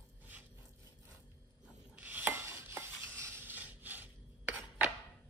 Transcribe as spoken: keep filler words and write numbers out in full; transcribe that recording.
(no speech)